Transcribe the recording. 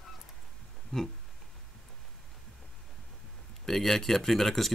Peguei aqui a primeira coisa que